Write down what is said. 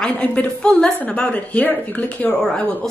I made a full lesson about it here. If you click here, or I will also.